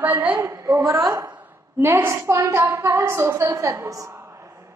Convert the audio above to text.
है overall. Next point आपका है सोशल सर्विस।